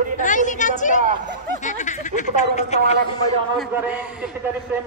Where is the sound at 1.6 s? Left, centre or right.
Left.